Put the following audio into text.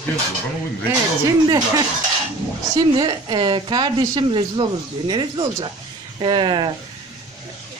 Kurban olayım. Evet, şimdi kardeşim rezil oluruz diyor. Ne rezil olacak?